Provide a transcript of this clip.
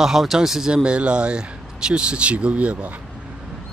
好长时间没来，就是几个月吧。